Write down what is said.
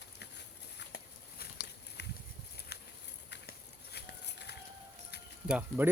ഇതാ ഇവിടെ.